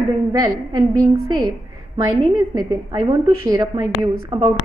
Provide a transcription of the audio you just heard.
Doing well and being safe. My name is Nitin. I want to share up my views about